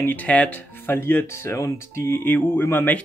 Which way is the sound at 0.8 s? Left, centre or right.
Left.